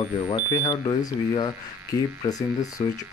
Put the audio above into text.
Okay, what we have to do is we are keep pressing the switch.